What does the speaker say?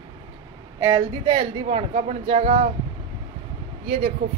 Healthy तो healthy बाण का बन जाएगा। ये देखो।